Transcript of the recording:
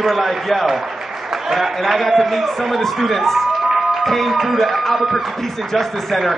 Were like, yo. And I got to meet some of the students, came through the Albuquerque Peace and Justice Center.